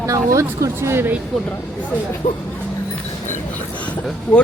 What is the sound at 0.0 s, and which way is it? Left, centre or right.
Speech, right.